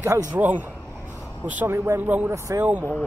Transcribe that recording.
Goes wrong, or something went wrong with the film, or